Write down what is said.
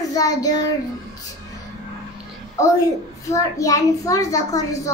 The dirt. يعني for the cars.